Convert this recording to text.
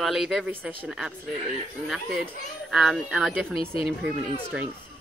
I leave every session absolutely knackered, and I definitely see an improvement in strength.